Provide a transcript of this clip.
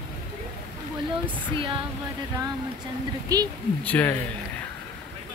बोलो सियावर रामचंद्र की जय।